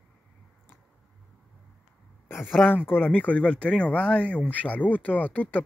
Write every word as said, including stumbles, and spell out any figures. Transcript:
Da Franco, l'amico di Valterino Vai, un saluto a tutta.